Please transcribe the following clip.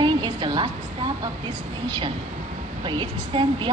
Is the last stop of this station. Please stand behind.